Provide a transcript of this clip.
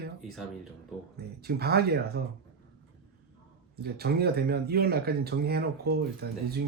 2, 3일 정도. 네, 지금 방학이라서 이제 정리가 되면 2월 말까지는 정리해놓고 일단 네. 이중.